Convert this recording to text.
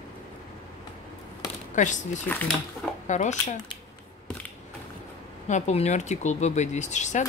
Качество действительно хорошее. Напомню, артикул BB260.